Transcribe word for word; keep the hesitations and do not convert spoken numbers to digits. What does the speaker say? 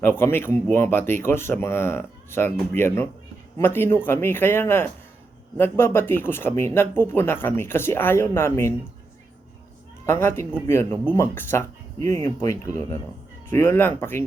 Now kami kung bumabatikos sa mga sa gobyerno, matino kami. Kaya nga nagbabatikos kami, nagpupuna kami kasi ayaw namin ang ating gobyerno bumagsak. Yun yung point ko doon, ano. So yun lang, pakinggan.